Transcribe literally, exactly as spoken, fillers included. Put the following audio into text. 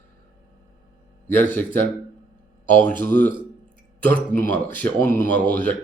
Gerçekten avcılığı dört numara, şey on numara olacak.